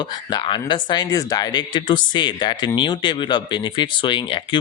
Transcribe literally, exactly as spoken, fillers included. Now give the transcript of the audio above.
The undersigned is directed to say that new table of benefit showing.